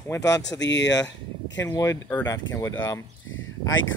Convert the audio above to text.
Went on to the Kenwood, or not Kenwood,